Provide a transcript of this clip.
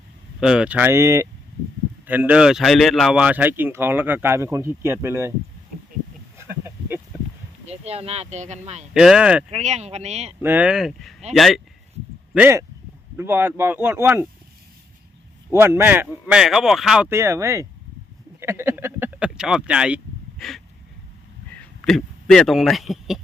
เออใช้เทนเดอร์ใช้เลดลาวาใช้กิ่งทองแล้วก็กลายเป็นคนขี้เกียจไปเลย เดี๋ยวเที่ยวหน้าเจอกันใหม่ เออ เกลี้ยงวันนี้ เนี่ยยายนี่บอกอ้วนอ้วนอ้วนแม่เขาบอกข้าวเตี้ยเว้ย ชอบใจ เตี้ยตรงไหน